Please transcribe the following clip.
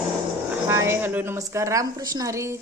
हाय, hello, नमस्कार, रामकृष्ण हरी.